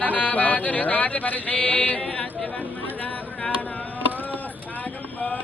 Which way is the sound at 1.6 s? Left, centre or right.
Left.